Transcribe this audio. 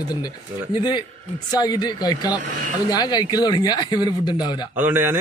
എടുത്തിട്ടുണ്ട്. ഇനി ഇത് മിക്സ് ആക്കിയിട്ട് കഴിക്കണം. അപ്പൊ ഞാൻ കഴിക്കൽ തുടങ്ങിയാൽ ഇവന് ഫുഡ് ഉണ്ടാവില്ല. അതുകൊണ്ട് ഞാൻ.